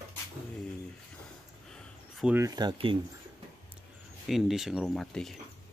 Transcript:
Full daging. Ini sing rumati.